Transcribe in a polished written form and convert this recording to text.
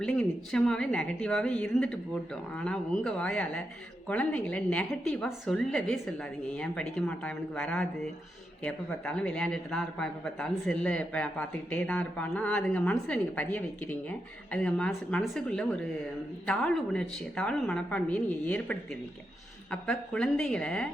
பிள்ளைங்க நிச்சயமாகவே நெகட்டிவாகவே இருந்துட்டு போகட்டும். ஆனால் உங்கள் வாயால் குழந்தைங்கள நெகட்டிவாக சொல்லவே சொல்லாதீங்க. ஏன் படிக்க மாட்டான், இவனுக்கு வராது, எப்போ பார்த்தாலும் விளையாண்டுட்டு தான் இருப்பான், எப்போ பார்த்தாலும் செல்லை இப்போ பார்த்துக்கிட்டே தான் இருப்பான்னா அதுங்க மனசில் நீங்கள் பதிய வைக்கிறீங்க. அதுங்க மனசுக்குள்ளே ஒரு தாழ்வு உணர்ச்சியை, தாழ்வு மனப்பான்மையை நீங்கள் ஏற்படுத்திடுறீங்க. அப்போ குழந்தைகளை